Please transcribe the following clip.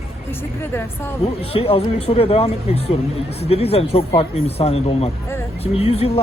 Teşekkür ederim. Sağ olun. Bu şey, az önceki soruya devam etmek istiyorum. Siz dediniz yani çok farklıymış sahnede olmak. Evet. Şimdi 100 yıllar